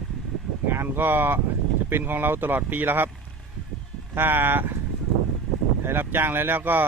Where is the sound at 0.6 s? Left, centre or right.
Right.